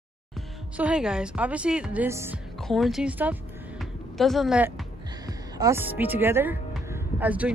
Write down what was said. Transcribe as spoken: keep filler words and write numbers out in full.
So hey guys, obviously this quarantine stuff doesn't let us be together as doing.